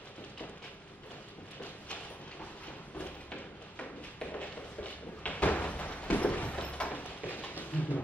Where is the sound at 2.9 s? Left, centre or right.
Left.